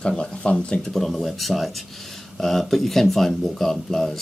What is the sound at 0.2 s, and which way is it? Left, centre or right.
Speech, centre.